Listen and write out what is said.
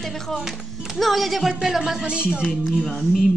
Mejor. No, ya llevo el pelo más bonito.